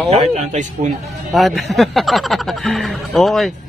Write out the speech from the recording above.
Kahit anti-spoon. Okay.